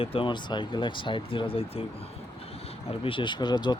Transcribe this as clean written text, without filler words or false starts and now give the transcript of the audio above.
তো আমার সাইকেল এক সাইড দিয়ে যাইতে হইব। আর বিশেষ করে যত।